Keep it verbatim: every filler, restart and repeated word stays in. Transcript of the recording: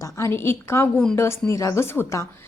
आणि इतका गोंडस निरागस होता.